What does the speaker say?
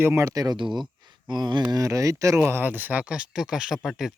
ಮಾಡ್ತಾ ಇರೋದು ರೈತರು ಅದು ಸಾಕಷ್ಟು ಕಷ್ಟಪಟ್ಟಿರ್ತಾರೆ.